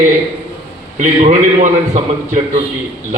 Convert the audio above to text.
ఈ గృహ నిర్మాణానికి సంబంధించినటువంటి.